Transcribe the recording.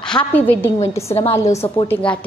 Happy wedding వంటి సినిమాల్లో supporting.